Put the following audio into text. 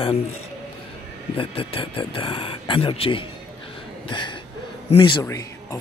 And the energy, the misery of